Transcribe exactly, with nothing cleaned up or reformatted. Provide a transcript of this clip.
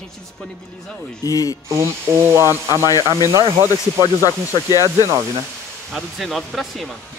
Gente disponibiliza hoje. E o, o, a, a, maior, a menor roda que se pode usar com isso aqui é a dezenove, né? A do dezenove pra cima.